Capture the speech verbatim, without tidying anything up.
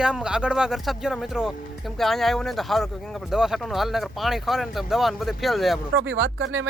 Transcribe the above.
આમ આગળ વા વરસાદ ગયો ને મિત્રો, કેમ કે અહીંયા આવ્યો ને તો સારું, કેમ કે આપણે દવા છાંટવાનું હાલ, નકર પાણી ખરે ને તો દવા ને બધે ફેલ જાય આપણું. ભી વાત કરને.